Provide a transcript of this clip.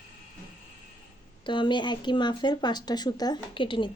তো আমি একই মাপের 5টা সুতা কেটে নিচ্ছি।